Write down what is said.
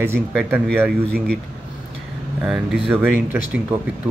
Hedging pattern we are using it, and this is a very interesting topic to.